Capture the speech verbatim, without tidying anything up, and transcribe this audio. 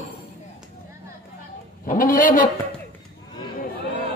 Namun direbut.